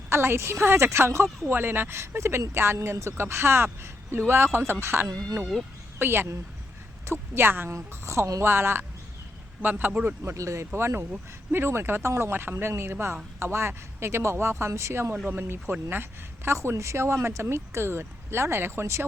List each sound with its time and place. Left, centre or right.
0.1 s a woman's voice: right
7.7 s speech: right
10.2 s speech: right
10.8 s speech: right
15.3 s speech: right